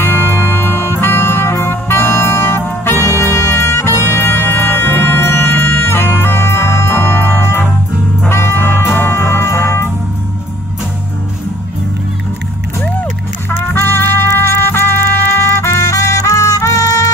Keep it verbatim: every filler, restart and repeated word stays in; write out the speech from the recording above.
(no speech)